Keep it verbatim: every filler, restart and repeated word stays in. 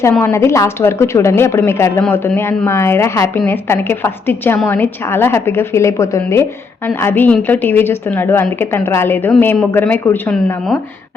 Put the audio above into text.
అన్నది లాస్ట్ వరకు చూడండి, అప్పుడు మీకు అర్థమవుతుంది. అండ్ మా ఐరా హ్యాపీనెస్ తనకే ఫస్ట్ ఇచ్చాము అని చాలా హ్యాపీగా ఫీల్ అయిపోతుంది. అండ్ అభి ఇంట్లో టీవీ చూస్తున్నాడు, అందుకే తను రాలేదు. మేము ముగ్గురమే కూర్చుని ఉన్నాము.